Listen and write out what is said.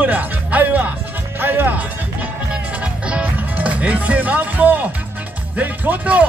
Ahí va, ahí va. Ese mambo del Coto.